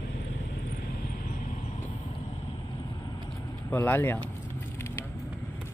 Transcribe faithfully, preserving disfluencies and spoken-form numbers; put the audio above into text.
Bỏ lá liao.